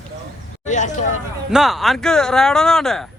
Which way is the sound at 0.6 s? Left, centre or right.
Centre.